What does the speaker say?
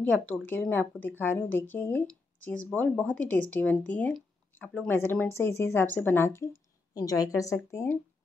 अब तोड़ के भी मैं आपको दिखा रही हूँ। देखिए ये चीज़ बॉल बहुत ही टेस्टी बनती है। आप लोग मेज़रमेंट से इसी हिसाब से बना के इंजॉय कर सकते हैं।